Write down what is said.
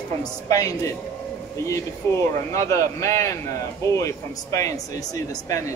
From Spain did. The year before, another man, boy from Spain. So you see the Spanish.